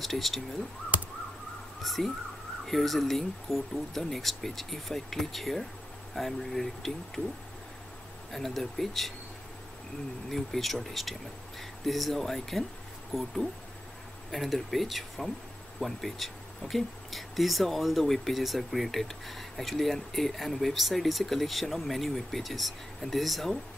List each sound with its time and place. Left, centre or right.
0.0 s speech: centre
1.8 s speech: centre
8.3 s speech: centre
10.3 s speech: centre